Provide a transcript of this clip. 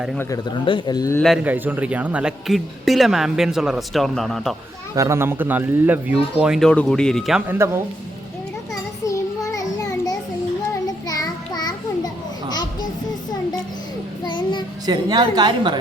കാര്യങ്ങളൊക്കെ എടുത്തിട്ടുണ്ട്. എല്ലാവരും കഴിച്ചുകൊണ്ടിരിക്കുകയാണ്. നല്ല കിഡിലെ ആംബിയൻസ് ഉള്ള റെസ്റ്റോറന്റ് ആണ് കേട്ടോ. കാരണം നമുക്ക് നല്ല വ്യൂ പോയിന്റോട് കൂടി ഇരിക്കാം. എന്താ പോകും? ഇവിടെ കുറെ സ്വിമ്മിംഗ് പൂൾ എല്ലാം ഉണ്ട്. സ്വിമ്മിംഗ് പൂൾ ഉണ്ട്, പാർക്കുണ്ട്, ആക്ടിവിറ്റീസ് ഉണ്ട്, പിന്നെ ശരി, ഞാൻ ഒരു കാര്യം പറയാം.